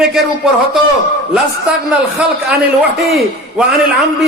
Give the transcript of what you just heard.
বিবেকের উপর হতো, লাস্তাগনাল খালক আনিল ওয়াহি ওয়া আনিল।